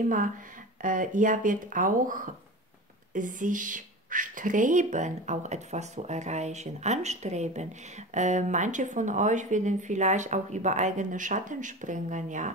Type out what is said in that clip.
Ihr werdet auch sich streben, auch etwas zu erreichen, anstreben. Manche von euch werden vielleicht auch über eigene Schatten springen, ja.